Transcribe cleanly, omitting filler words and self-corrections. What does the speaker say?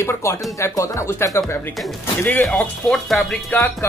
Paper cotton type का होता है ना, उस टाइप का फैब्रिक है। ये देखिए ऑक्सफोर्ड फैब्रिक का।